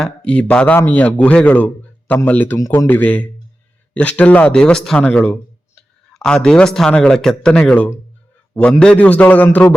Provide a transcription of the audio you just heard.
ಈ ಬಾದಾಮಿಯ ಗುಹೆಗಳು ತಮ್ಮಲ್ಲಿ ತುಂಬಿಕೊಂಡಿವೆ. ಎಷ್ಟೆಲ್ಲ ದೇವಸ್ಥಾನಗಳು, ಆ ದೇವಸ್ಥಾನಗಳ ಕೆತ್ತನೆಗಳು ಒಂದೇ ದಿವಸದೊಳಗಂತರೂ.